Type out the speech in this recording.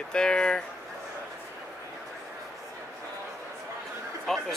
There. Oh, there's